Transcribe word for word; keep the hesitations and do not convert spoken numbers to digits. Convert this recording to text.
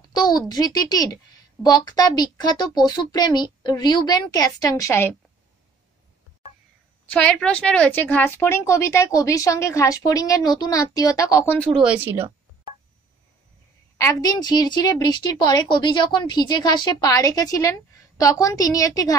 উক্ত উদ্ধৃতিটির বক্তা বিখ্যাত পশুপ্রেমী রিউবেন ক্যাস্টাং সাহেব। ছয়ের প্রশ্নে রয়েছে, ঘাসফড়িং কবিতায় কবির সঙ্গে ঘাসফড়িংয়ের নতুন আত্মীয়তা কখন শুরু হয়েছিল? একদিন ঝিরঝিরে বৃষ্টির পরে কবি যখন ভিজে ঘাসে পা রেখেছিলেন, তখন তিনি একটি।